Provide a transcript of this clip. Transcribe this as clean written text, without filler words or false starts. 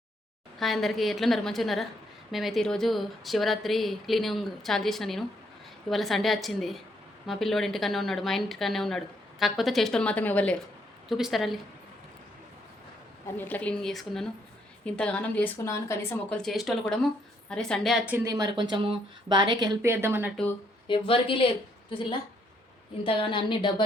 Hi అందరికీ, ఎట్లున్నారు? మంచిగా ఉన్నారా? మేమైతే ఈరోజు శివరాత్రి క్లీనింగ్ చాలు చేసిన నేను. ఇవాళ సండే వచ్చింది. మా పిల్లోడు ఇంటికన్నా ఉన్నాడు, మా ఇంటికన్నా ఉన్నాడు. కాకపోతే చేసేటోళ్ళు మాత్రం ఎవరు లేరు. చూపిస్తారా అన్ని ఎట్లా క్లీనింగ్ చేసుకున్నాను, ఇంతగానం చేసుకున్నాను. కనీసం ఒకరు చేసేటోళ్ళు కూడా అరే సండే వచ్చింది మరి కొంచెము భార్యకి హెల్ప్ చేద్దాం అన్నట్టు ఎవ్వరికీ లేదు. చూసిల్లా ఇంతగానో అన్ని డబ్బా.